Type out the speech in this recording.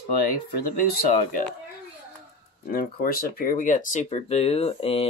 Play for the Buu Saga. And of course up here we got Super Buu.